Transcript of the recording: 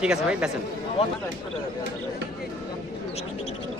ঠিক আছে ভাই, বেচেন।